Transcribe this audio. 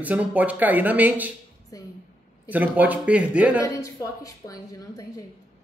Você não pode cair na mente. Sim. Você não pode perder, né? A gente foca, expande, não tem jeito.